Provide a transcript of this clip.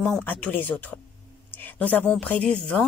À tous les autres. Nous avons prévu 20